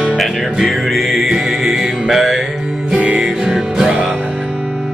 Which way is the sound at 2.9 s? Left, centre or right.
Centre.